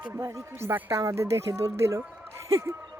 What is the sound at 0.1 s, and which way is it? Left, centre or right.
Speech, right.